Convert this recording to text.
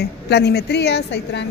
Planimetrías, hay trámites.